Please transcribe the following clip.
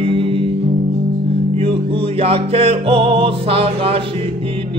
夕焼けを探しに。